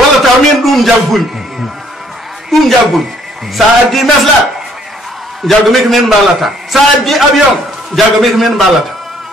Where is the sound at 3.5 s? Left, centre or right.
Centre.